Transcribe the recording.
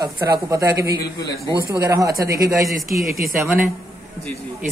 अक्सर आपको पता है कि भाई बूस्ट वगैरह। अच्छा देखिए गाइस, इसकी 87 है। जी।